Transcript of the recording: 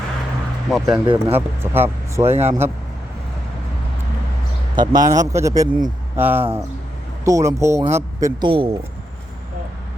หม้อแปลงเดิมนะครับ สภาพสวยงามครับ ถัดมานะครับก็จะเป็น ตู้ลำโพงนะครับ เป็นตู้